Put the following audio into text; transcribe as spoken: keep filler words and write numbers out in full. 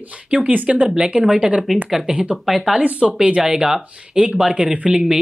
क्योंकि इसके अंदर black and white अगर प्रिंट करते हैं तो पैंतालीस सौ पेज आएगा एक बार के रिफिलिंग में।